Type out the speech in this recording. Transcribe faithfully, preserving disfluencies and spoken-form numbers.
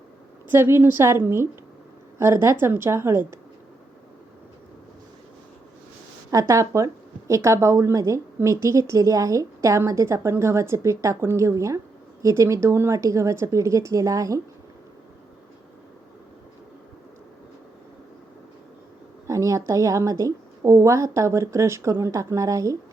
चवीनुसार मीठ, अर्धा चमचा हळद. आता आपण एका बाउलमध्ये मेथी घेतलेली आहे, त्यामध्येच आपण गव्हाचं पीठ टाकून घेऊया. इथे मी दोन वाटी गव्हाचं पीठ घेतलेलं आहे. आणि आता यामध्ये ओवा हातावर क्रश करून टाकणार आहे.